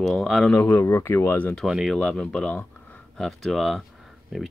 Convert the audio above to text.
I don't know who the rookie was in 2011, but I'll have to maybe